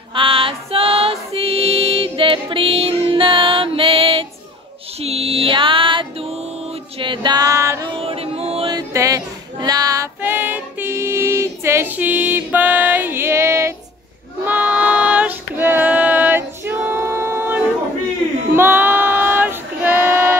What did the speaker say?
A sosit de prin nămeți și aduce daruri multe la fetițe și băieți. Moș Crăciun, Moș Crăciun.